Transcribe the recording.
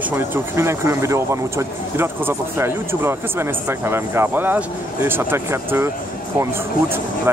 Hasonlítjuk minden külön videóban, úgyhogy iratkozzatok fel YouTube-ra. Köszönöm, néztetek, nevem Gál Balázs, és a tech2.hu-t.